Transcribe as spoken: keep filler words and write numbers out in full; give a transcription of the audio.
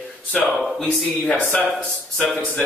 So we see you have suffixes.